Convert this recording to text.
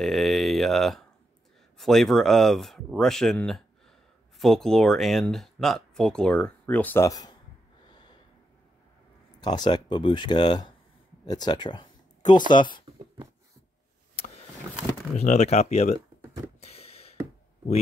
A flavor of Russian folklore and not folklore, real stuff. Cossack, babushka, etc. Cool stuff. There's another copy of it.